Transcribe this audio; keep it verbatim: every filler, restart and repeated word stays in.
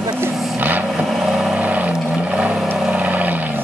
Like this.